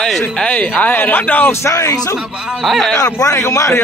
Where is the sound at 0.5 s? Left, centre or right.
Left.